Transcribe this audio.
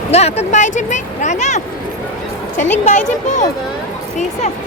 ఇంకా అక్కకి బాయ్ చెప్పే, రాగా చెల్లికి బాయ్ చెప్పు. తీసా.